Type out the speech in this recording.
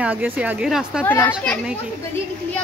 आगे से आगे रास्ता तलाश करने की। गली निकली।